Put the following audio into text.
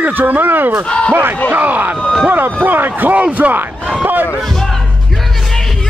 Signature maneuver. My God, what a blind clothesline by